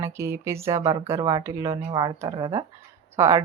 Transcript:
మనకి pizza, burger వాటిల్లోనే వాడతారు కదా. సో ఆ.